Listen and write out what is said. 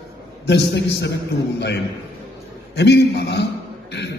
Destek istemek durumundayım. Eminim bana.